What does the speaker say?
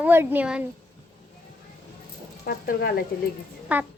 वडणीवाणी. पातळ घालायचे लगेच. पात.